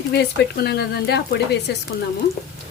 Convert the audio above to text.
వేసి పెట్టుకున్నాం కదండి, ఆ పొడి వేసేసుకుందాము.